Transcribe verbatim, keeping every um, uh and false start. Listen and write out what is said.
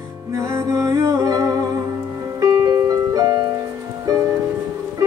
나눠요.